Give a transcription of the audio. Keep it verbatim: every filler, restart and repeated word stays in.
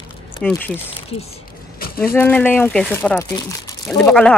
Yung cheese. Cheese. Gusto nila yung keso parati. Di ba kalahati?